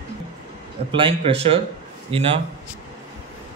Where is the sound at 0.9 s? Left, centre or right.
Right.